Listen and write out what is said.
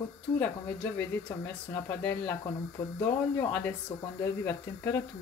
Cottura, come già vedete, ho messo una padella con un po' d'olio. Adesso quando arriva a temperatura